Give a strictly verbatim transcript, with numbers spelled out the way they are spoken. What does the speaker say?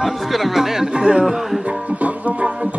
I'm just gonna run in. Yeah.